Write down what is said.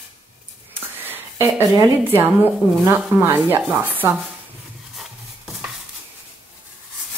E realizziamo una maglia bassa.